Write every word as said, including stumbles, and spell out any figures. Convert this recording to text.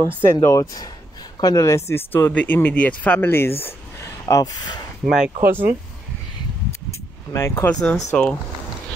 Send out condolences to the immediate families of my cousin, my cousin. So.